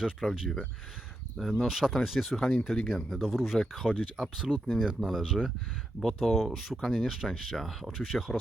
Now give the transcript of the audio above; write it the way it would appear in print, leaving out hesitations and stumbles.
Rzecz prawdziwy. No, szatan jest niesłychanie inteligentny. Do wróżek chodzić absolutnie nie należy, bo to szukanie nieszczęścia. Oczywiście.